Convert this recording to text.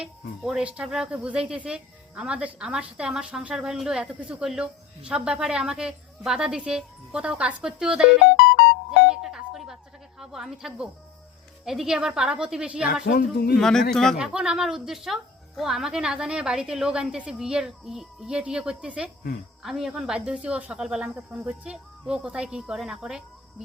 ওর স্টাফরা ওকে বুঝাইতেছে, আমার সাথে আমার সংসার ভাঙলো, এত কিছু করলো, সব ব্যাপারে আমাকে বাধা দিছে, কোথাও কাজ করতেও দেয় না। যে আমি একটা কাজ করি, বাচ্চাটাকে খাওয়াবো, আমি থাকবো। এদিকে আবার পাড়া প্রতিবেশী আমার শত্রু। এখন তুমি মানে এখানে কেন? এখন আমার উদ্দেশ্য, ও আমাকে না জানিয়ে বাড়িতে লোক আনতেছে, বিয়ের ইয়ে টিয়ে করতেছে। আমি এখন বাধ্য হয়েছি, ও সকালবেলা আমাকে ফোন করছে, ও কোথায় কি করে না করে।